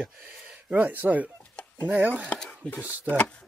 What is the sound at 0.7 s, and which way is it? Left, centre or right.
Speech, right.